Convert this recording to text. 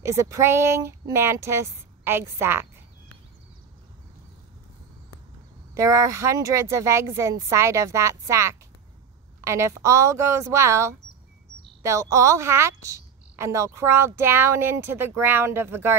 Is a praying mantis egg sac. There are hundreds of eggs inside of that sac, and if all goes well, they'll all hatch and they'll crawl down into the ground of the garden.